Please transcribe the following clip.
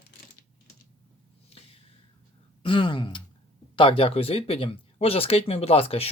Так, дякую за відповіді. Отже, скажіть мені, будь ласка, що